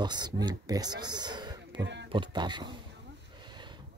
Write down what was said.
2.000 pesos por tarro.